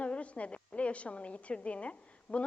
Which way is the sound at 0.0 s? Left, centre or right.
Left.